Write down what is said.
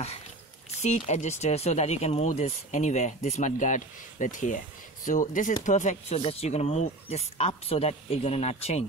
Seat adjuster so that you can move this anywhere, this mudguard with here. So this is perfect, so that you're gonna move this up so that it's gonna not change.